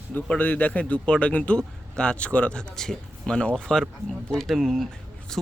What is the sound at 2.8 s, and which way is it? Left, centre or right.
Speech, centre.